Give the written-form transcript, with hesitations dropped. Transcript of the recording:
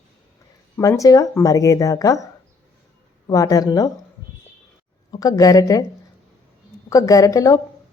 మంచిగా మరిగేదాకా వాటర్లో ఒక గరిటెలో.